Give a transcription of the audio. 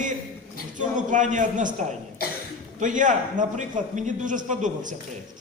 В цьому плані одностайні. То я, наприклад, мені дуже сподобався проєкт.